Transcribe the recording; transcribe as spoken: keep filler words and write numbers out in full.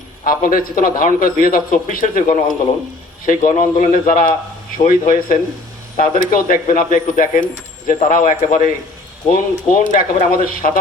আপনাদের চেতনা ধারণ করে দুই হাজার চব্বিশের যে গণ আন্দোলন, সেই গণ আন্দোলনে যারা শহীদ হয়েছেন তাদেরকেও দেখবেন, আপনি একটু দেখেন যে তারাও একেবারে কোন কোন একেবারে আমাদের সাধারণ।